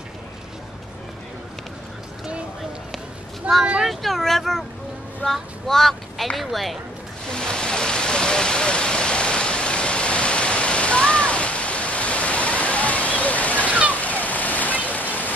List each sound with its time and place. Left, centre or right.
3.4 s speech: right
3.8 s speech: centre
7.2 s a sound: centre
13.9 s stream: left